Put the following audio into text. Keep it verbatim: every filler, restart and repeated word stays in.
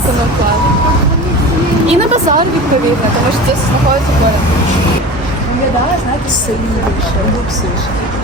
Економ-клас. І на базар, відповідно, тому що це все знаходиться поряд. Виглядає, знаєте, сильніше, люксовіше.